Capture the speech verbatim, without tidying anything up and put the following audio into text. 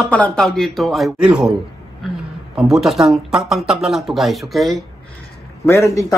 Pala ang tawag dito ay drill hole. Mm. Pambutas ng, pang, pangtabla lang to guys, okay? Meron din.